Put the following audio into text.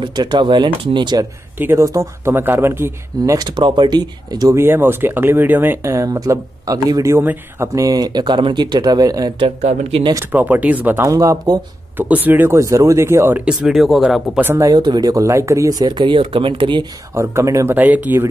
Tetravalent nature. ठीक है दोस्तों, तो मैं कार्बन की नेक्स्ट प्रॉपर्टी जो भी है मैं उसके अगले वीडियो में मतलब अगली वीडियो में अपने कार्बन की नेक्स्ट प्रॉपर्टीज बताऊंगा आपको, तो उस वीडियो को जरूर देखिए। और इस वीडियो को अगर आपको पसंद आई हो तो वीडियो को लाइक करिए, शेयर करिए और कमेंट करिए, और कमेंट में बताइए कि ये वीडियो।